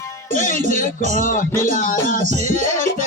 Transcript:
এই যে কহিলা।